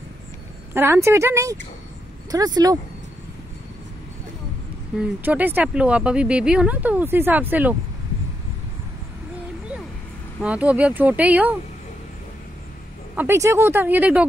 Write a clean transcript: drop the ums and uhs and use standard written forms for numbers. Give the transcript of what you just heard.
आराम से बेटा, नहीं थोड़ा स्लो। छोटे स्टेप लो, आप अभी बेबी हो ना तो उस हिसाब से लो। हाँ तो अभी आप छोटे ही हो। अब पीछे को उतर, ये देख डॉग।